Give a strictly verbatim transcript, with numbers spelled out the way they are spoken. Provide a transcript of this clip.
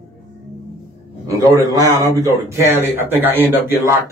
And go to Atlanta, we go to Cali. I think I end up getting locked